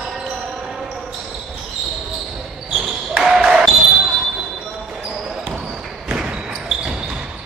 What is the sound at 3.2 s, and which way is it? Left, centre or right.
Basketball bounce, centre.